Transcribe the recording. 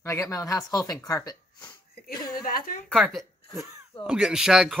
When I get my own house, whole thing carpet. Even in the bathroom? Carpet. I'm getting shag